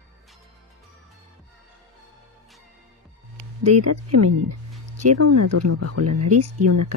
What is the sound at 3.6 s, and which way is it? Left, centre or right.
Speech, right.